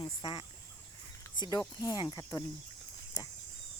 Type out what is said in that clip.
สะ สิดกแห้งค่ะตัวนี้ จ้ะ